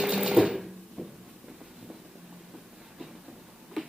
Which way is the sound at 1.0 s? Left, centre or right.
Right.